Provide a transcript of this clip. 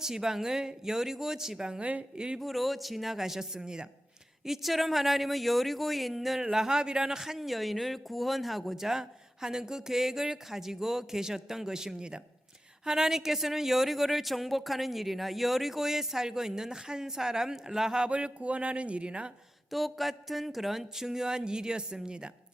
지방을, 여리고 지방을 일부러 지나가셨습니다. 이처럼 하나님은 여리고에 있는 라합이라는 한 여인을 구원하고자 하는 그 계획을 가지고 계셨던 것입니다. 하나님께서는 여리고를 정복하는 일이나 여리고에 살고 있는 한 사람 라합을 구원하는 일이나 똑같은 그런 중요한 일이었습니다.